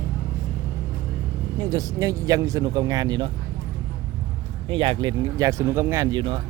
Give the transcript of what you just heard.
ยังสนุกกับงานอยู่เนาะ ยังอยากเล่นอยากสนุกกับงานอยู่เนาะ